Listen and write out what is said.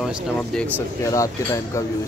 इस टाइम आप देख सकते हैं रात के टाइम का व्यू।